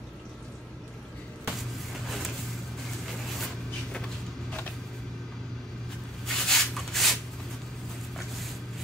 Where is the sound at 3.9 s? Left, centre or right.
Centre.